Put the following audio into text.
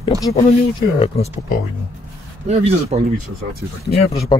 Ja, proszę pana, nie ucieknę, spokojnie. No ja widzę, że pan lubi sensacje takie. Nie, proszę pana.